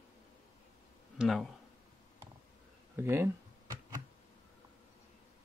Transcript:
Now again.